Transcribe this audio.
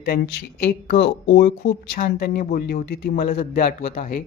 त्यांची एक ओळ खूप छान त्यांनी बोलली होती, ती मला सध्या आठवत आहे.